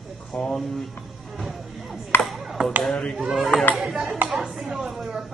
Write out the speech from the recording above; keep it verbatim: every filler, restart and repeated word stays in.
Con poder y gloria.